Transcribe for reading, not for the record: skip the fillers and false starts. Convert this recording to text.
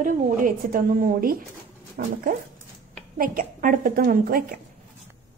ഒരു മൂടി വെച്ചിട്ടൊന്ന് മൂടി നമുക്ക് വെക്കാം, അടുപ്പത്ത് നമുക്ക് വെക്കാം.